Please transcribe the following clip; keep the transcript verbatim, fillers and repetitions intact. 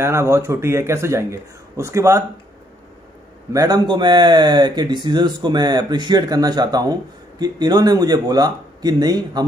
बहुत छोटी है, कैसे जाएंगे। उसके बाद मैडम को मैं के डिसीजंस को मैं अप्रिशिएट करना चाहता हूं कि इन्होंने मुझे बोला कि नहीं, हम।